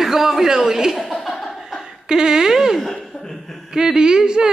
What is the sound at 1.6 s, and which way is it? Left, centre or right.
Chuckle, centre.